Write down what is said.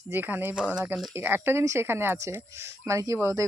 যেখানেই বলো না কেন, একটা জিনিস এখানে আছে, মানে কি বলতো।